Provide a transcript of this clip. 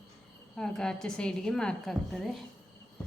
ಆಗ ಆಚೆ ಸೈಡಿಗೆ ಮಾರ್ಕ್ ಆಗ್ತದೆ.